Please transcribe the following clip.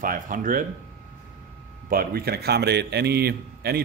500, but we can accommodate any